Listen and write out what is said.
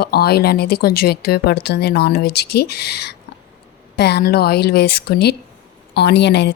Oil అనేది కొంచెం ఎక్కువే పడుతుంది నాన్ వెజ్కి. ప్యాన్లో ఆయిల్ వేసుకుని ఆనియన్.